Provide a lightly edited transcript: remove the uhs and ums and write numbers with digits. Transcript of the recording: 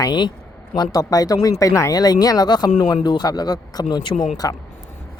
น วันต่อไปต้องวิ่งไปไหนอะไรเงี้ยเราก็คำนวณดูครับ แล้วก็คำนวณชั่วโมงขับ